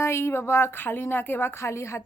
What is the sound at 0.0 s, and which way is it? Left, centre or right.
Speech, left.